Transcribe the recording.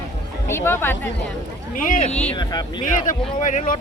มีบ่บัตรเนี่ย มี มีแต่ผมเอาไว้ในรถ